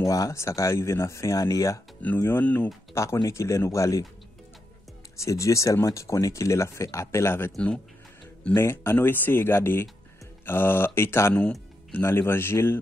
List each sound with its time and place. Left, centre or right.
0.0 s speech: left
2.2 s speech: left
2.9 s speech: left
5.1 s speech: left
8.5 s speech: left